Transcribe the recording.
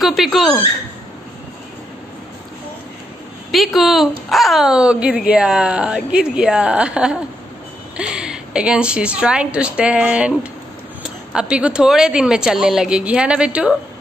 पीकू पीकू, आओ, गिर गया गिर गया। Again she is trying to stand. अब पीकू थोड़े दिन में चलने लगेगी, है ना बेटू?